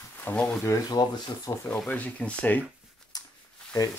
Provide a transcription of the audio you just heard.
And what we'll do is we'll obviously fluff it up. As you can see, it's